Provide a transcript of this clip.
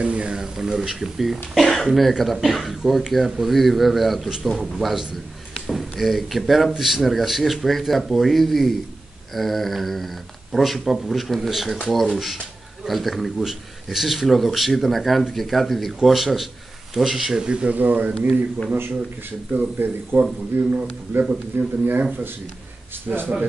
Έννοια ονειροσκεπή, που είναι καταπληκτικό και αποδίδει βέβαια το στόχο που βάζετε. Και πέρα από τις συνεργασίες που έχετε από ήδη πρόσωπα που βρίσκονται σε χώρους καλλιτεχνικούς, εσείς φιλοδοξείτε να κάνετε και κάτι δικό σας, τόσο σε επίπεδο ενήλικων όσο και σε επίπεδο παιδικών, που βλέπω ότι δίνετε μια έμφαση στα παιδιά.